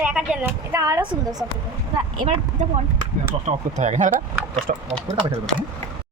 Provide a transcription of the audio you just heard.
একার জন্য এটা আরো সুন্দর সব থেকে। এবার এটা বল। টর্চটা অফ করতে হয় আগে। হ্যাঁ বেটা, টর্চটা অফ করে তারপরে খেলবে। হ্যাঁ।